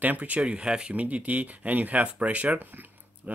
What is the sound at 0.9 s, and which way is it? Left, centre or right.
Speech, right.